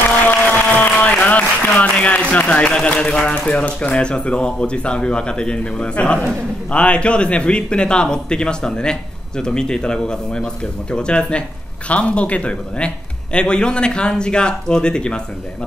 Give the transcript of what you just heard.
よろしくお願いします。相沢和也でございます。よろしくお願いします。どうも、おじさん風若手芸人でございますよ。はい、今日はですね、フリップネタ持ってきましたんでね、ちょっと見ていただこうかと思いますけれども、今日こちらですね、漢ボケということでね、こういろんなね、漢字がこう出てきますんで、ま